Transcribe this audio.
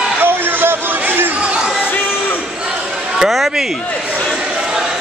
Lower your level and shoot. Kirby.